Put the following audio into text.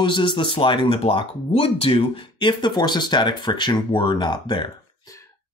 The sliding the block would do if the force of static friction were not there.